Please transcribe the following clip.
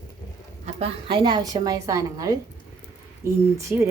അപ്പം അതിനാവശ്യമായ സാധനങ്ങൾ: ഇഞ്ചി ഒരു